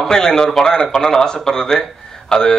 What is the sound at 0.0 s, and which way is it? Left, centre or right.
Speech, centre.